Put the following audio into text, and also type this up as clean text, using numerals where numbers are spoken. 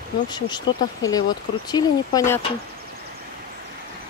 В общем, что-то или его открутили, непонятно.